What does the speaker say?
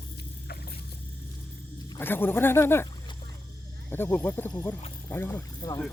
ไปทางคุณก่อนนะ ไปทางคุณก่อน ไปทางคุณก่อน ไปเลย